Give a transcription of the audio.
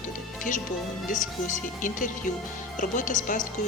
Фішбоун, дискусії, інтерв'ю, робота з пасткою.